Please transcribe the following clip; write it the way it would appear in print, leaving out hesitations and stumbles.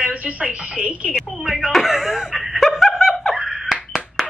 I was just like shaking. Oh my god.